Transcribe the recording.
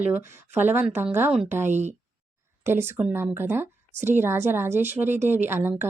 ఫలవంతంగా ఉంటాయి. తెలుసుకున్నాం కదా శ్రీ రాజరాజేశ్వరి దేవి అలంకారం.